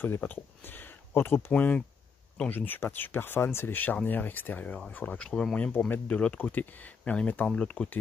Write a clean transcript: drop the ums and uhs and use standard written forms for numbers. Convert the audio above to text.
Faisait pas trop. Autre point dont je ne suis pas super fan, c'est les charnières extérieures. Il faudra que je trouve un moyen pour mettre de l'autre côté. Mais en les mettant de l'autre côté,